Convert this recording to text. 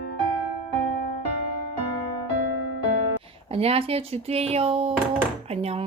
안녕하세요, 주드예요. 안녕.